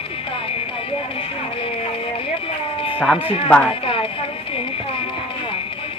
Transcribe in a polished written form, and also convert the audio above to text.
แยกบัญชีมาเลยเรียบร้อย 30 บาท จ่ายค่าลูกชิ้นค่ะ